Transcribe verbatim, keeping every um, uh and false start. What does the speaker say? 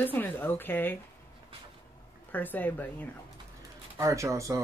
This one is okay, per se, but you know. All right, y'all. So.